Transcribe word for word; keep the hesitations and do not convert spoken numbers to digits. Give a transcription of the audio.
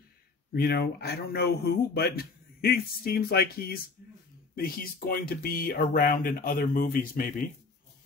You know, I don't know who, but he seems like he's he's going to be around in other movies maybe.